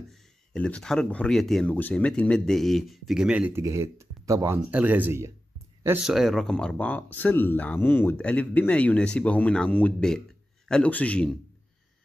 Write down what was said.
اللي بتتحرك بحرية تامة جسيمات المادة إيه في جميع الاتجاهات؟ طبعا الغازية. السؤال رقم 4، صل عمود ألف بما يناسبه من عمود باء. الأكسجين.